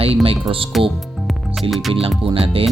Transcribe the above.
Microscope. Silipin lang po natin.